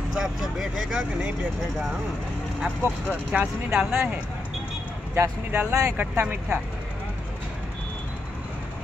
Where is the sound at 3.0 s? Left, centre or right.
Right.